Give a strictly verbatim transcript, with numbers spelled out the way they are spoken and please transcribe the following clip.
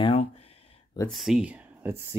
Now, let's see. Let's see.